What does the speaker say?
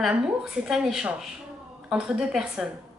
L'amour, c'est un échange entre deux personnes.